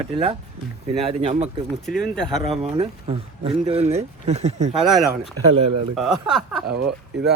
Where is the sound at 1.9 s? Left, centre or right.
Centre.